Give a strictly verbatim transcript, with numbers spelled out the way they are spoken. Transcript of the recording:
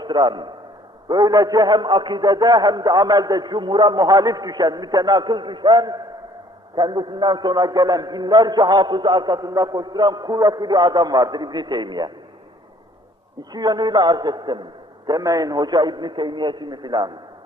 Koşturan, böylece hem akidede hem de amelde cumhura muhalif düşen, mütenakız düşen, kendisinden sonra gelen binlerce hafızı arkasında koşturan kuvvetli bir adam vardır İbn-i Teymiye. İki yönüyle arz ettim. Demeyin hoca İbn-i Teymiyesi mi filan.